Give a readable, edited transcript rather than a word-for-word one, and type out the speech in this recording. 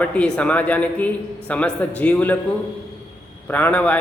కాబట్టి ఈ సమాజానికి, సమస్త జీవులకు ప్రాణవాయువు.